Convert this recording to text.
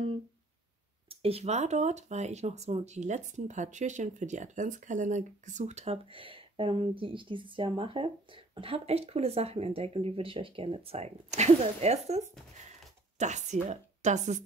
Ich war dort, weil ich noch so die letzten paar Türchen für die Adventskalender gesucht habe, die ich dieses Jahr mache, und habe echt coole Sachen entdeckt und die würde ich euch gerne zeigen. Also als erstes das hier. Das ist